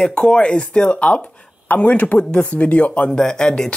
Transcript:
Decor is still up. I'm going to put this video on the edit.